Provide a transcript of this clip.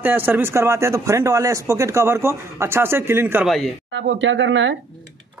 Service करवाते हैं तो फ्रंट वाले स्पॉकेट कवर को अच्छा से क्लीन करवाइए। आपको क्या करना है,